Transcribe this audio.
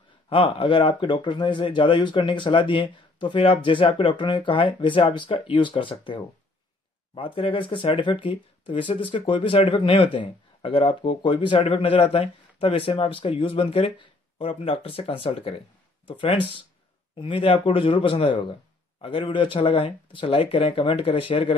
हाँ, अगर आपके डॉक्टर ने इसे ज़्यादा यूज़ करने की सलाह दी है तो फिर आप जैसे आपके डॉक्टर ने कहा है वैसे आप इसका यूज़ कर सकते हो। बात करें अगर इसके साइड इफेक्ट की, तो वैसे तो इसके कोई भी साइड इफेक्ट नहीं होते हैं। अगर आपको कोई भी साइड इफेक्ट नजर आता है तब ऐसे में आप इसका यूज़ बंद करें और अपने डॉक्टर से कंसल्ट करें। तो फ्रेंड्स, उम्मीद है आपको वीडियो जरूर पसंद आया होगा। अगर वीडियो अच्छा लगा है तो इसे लाइक करें, कमेंट करें, शेयर करें।